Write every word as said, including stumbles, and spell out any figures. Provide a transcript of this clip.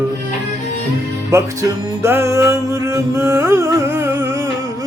Baktım da ömrümü.